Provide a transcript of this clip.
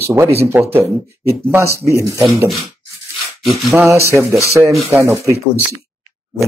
So what is important, it must be in tandem. It must have the same kind of frequency.